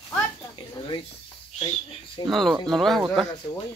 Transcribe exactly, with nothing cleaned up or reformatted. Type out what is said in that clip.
Le doy seis, cinco, No lo, no lo vas a botar. La cebolla.